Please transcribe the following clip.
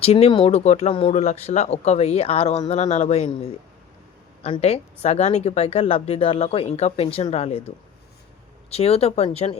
వచ్చింది 3,03,01,648. అంటే సగానికి పైగా లబ్ధిదారులకు ఇంకా పెన్షన్ రాలేదు. చేయూత పెన్షన్.